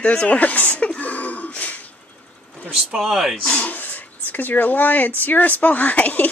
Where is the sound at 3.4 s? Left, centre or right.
Left.